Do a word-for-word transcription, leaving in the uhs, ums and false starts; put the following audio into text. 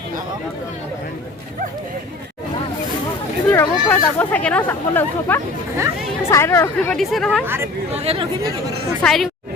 এইফালে ৰ'ব পৰা যাব চাগে ন চাবলৈ ওচৰৰ পৰা? চাইডত ৰখিব দিছে নহয়, চাই দিম।